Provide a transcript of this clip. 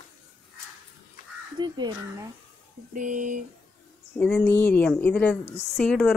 இது பேர் என்ன இப்படி? இது நீரியம். இதில் சீடு.